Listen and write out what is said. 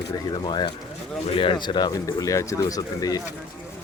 അനുഗ്രഹീതമായ വെള്ളിയാഴ്ച ദിവസത്തിന്റെ ഈ.